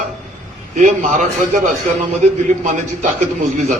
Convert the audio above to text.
हे महाराष्ट्राच्या राजकारणामध्ये दिलीप मानेची ताकद मोजली जाते.